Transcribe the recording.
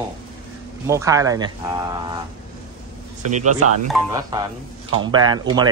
โม่ค่ายอะไรเนี่ย Smith Wesson and Wesson ของแบรนด์ Umarex.